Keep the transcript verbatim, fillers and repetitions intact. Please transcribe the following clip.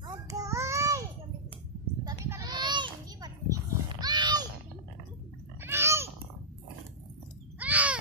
Tapi kalau mau lagi tinggi baru begini.